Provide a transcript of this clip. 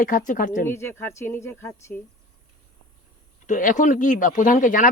খাচ্ছেন? নিজে খাচ্ছি, নিজে খাচ্ছি। তো এখন কি প্রধানকে জানাবেন?